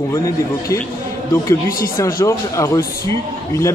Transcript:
Qu'on venait d'évoquer. Donc Bussy-Saint-Georges a reçu une